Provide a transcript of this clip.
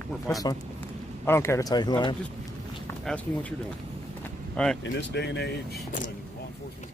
We're fine. That's fine. I don't care to tell you who I am. Just asking what you're doing. All right. In this day and age, when law enforcement.